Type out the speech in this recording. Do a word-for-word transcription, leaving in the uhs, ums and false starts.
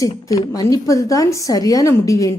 மன்னிப்பதுதான் சரியான முடிவு.